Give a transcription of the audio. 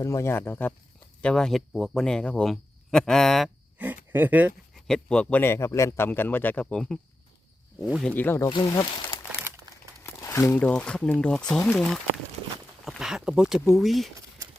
พิ่นบ่ญาติดอกครับ แต่ว่าเห็ดปวกบ่แน่ครับผม เห็ดปวกบ่แน่ครับแล่นต่ำกันบ่จ้ะครับผม โอ้เห็นอีกแล้วดอกหนึงครับ หนึ่งดอกครับหนึ่งดอกสองดอก อะปะอะโบจะบุย